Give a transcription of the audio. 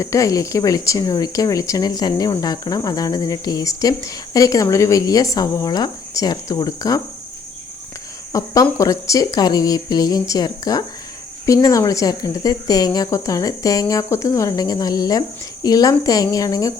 എന്നിട്ട് അതിലേക്ക് വെളിച്ചെണ്ണ ഒഴിക്കുക. വെളിച്ചെണ്ണയിൽ തന്നെ ഉണ്ടാക്കണം, അതാണ് ഇതിന്റെ ടേസ്റ്റ്. അതിലേക്ക് നമ്മളൊരു വലിയ സവോള ചേർത്ത് കൊടുക്കുക. ഒപ്പം കുറച്ച് കറിവേപ്പിലയും ചേർക്കുക. പിന്നെ നമ്മൾ ചേർക്കേണ്ടത് തേങ്ങാക്കൊത്താണ്. തേങ്ങാക്കൊത്ത് എന്ന് പറഞ്ഞിട്ടുണ്ടെങ്കിൽ നല്ല ഇളം തേങ്ങയാണെങ്കിൽ.